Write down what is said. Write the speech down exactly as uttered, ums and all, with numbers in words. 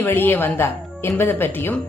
வெளியே வந்தார் என்பது பற்றியும்.